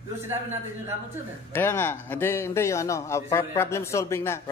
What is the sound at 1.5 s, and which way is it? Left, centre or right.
Speech, centre.